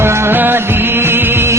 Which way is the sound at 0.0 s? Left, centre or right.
Right.